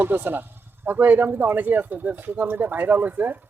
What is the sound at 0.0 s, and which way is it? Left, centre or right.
Speech, right.